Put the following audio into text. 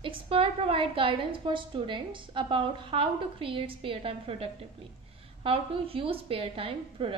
Expert provide guidance for students about how to create spare time productively, how to use spare time.